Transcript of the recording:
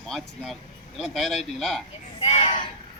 March 4 எல்லாம் தயாராகிட்டீங்களா?